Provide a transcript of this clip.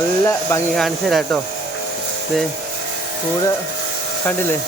നല്ല ഭംഗി കാണിച്ചു തരാം കേട്ടോ. കൂടെ കണ്ടില്ലേ?